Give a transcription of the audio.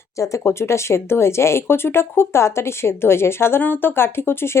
যাতে কচুটা সেদ্ধ হয়ে যায়। এই কচুটা খুব তাড়াতাড়ি সেদ্ধ হয়ে যায়। সাধারণত গাঠি কচু।